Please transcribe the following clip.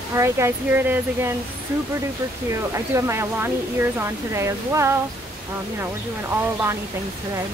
All right, guys, here it is again. Super duper cute. I do have my Alani ears on today as well. You know, we're doing all Alani things today.